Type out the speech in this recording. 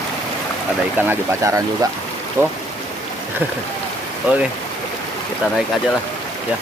Ada ikan lagi pacaran juga. Tuh. Oke, kita naik aja lah ya.